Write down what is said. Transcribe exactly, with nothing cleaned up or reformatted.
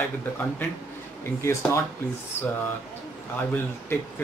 With the content. In case not, please, uh, I will take.